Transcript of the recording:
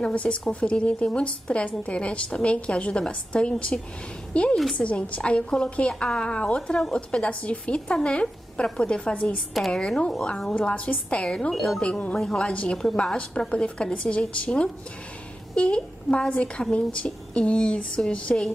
Vocês conferirem, tem muitos tutoriais na internet também que ajuda bastante. E é isso, gente. Aí eu coloquei outro pedaço de fita, né? Pra poder fazer externo, o laço externo. Eu dei uma enroladinha por baixo pra poder ficar desse jeitinho. E basicamente isso, gente.